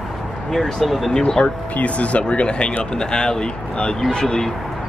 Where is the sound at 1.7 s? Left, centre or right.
Left.